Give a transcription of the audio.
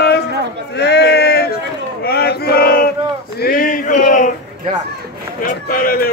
3, 4, 5. Ya. Ya párale.